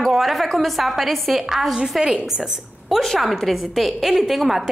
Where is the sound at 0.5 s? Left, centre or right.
Centre.